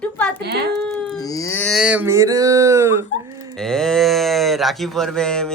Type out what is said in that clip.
মিরু এ রাখি পরবে।